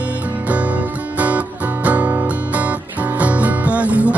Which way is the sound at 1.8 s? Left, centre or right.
Centre.